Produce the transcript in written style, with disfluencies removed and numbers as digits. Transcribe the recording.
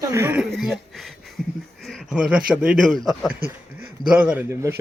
আমার ব্যবসা তো এইটাই, দোয়া করেন যে ব্যবসা।